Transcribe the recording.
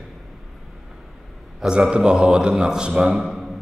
Hazrati Bahovuddin Naqshband.